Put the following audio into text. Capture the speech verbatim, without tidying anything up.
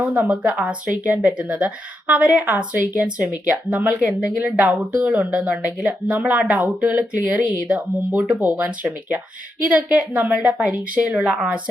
നമുക്ക് ആശ്രയിക്കാൻ പറ്റുന്നത് അവരെ ആശ്രയിക്കാൻ ശ്രമിക്കുക. നമ്മൾക്ക് എന്തെങ്കിലും ഡൗട്ടുകൾ ഉണ്ടെന്നുണ്ടെങ്കിൽ നമ്മൾ ആ ഡൗട്ടുകൾ ക്ലിയർ ചെയ്ത് മുമ്പോട്ട് പോകാൻ ശ്രമിക്കുക. ഇതൊക്കെ നമ്മളുടെ പരീക്ഷയിലുള്ള ആശ.